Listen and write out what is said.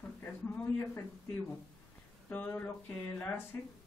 Porque es muy efectivo todo lo que él hace.